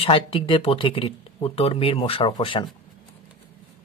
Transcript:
সাহিত্যিকদের পথিকৃৎ? উত্তর মীর মোশাররফ হোসেন।